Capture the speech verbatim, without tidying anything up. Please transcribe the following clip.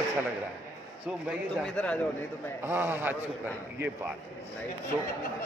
अच्छा लग रहा है। सो मैं ये तुम इधर आ जाओ, नहीं तो मैं हाँ हाँ हाँ चुप रहा ये बात। सो।